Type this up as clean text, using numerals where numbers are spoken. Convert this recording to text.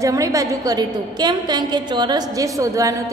જમણી બાજુ કર્યું હતું. કેમ? કારણ કે ચોરસ જે શોધવાનું.